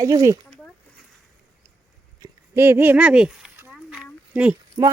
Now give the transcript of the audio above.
อยู่พี่ พี่ พี่มาพี่ นี่บ่